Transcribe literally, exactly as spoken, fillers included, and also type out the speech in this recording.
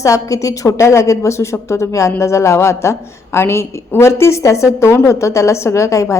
साप किती छोट्या जागेत बसू शकतो, तुम्ही अंदाजा लावा आता. आणि वरतीच त्याचं तोंड होतं, त्याला सगळं काही बाहेर.